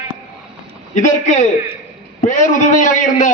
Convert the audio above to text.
இதற்கு பேருதவியாக இருந்த.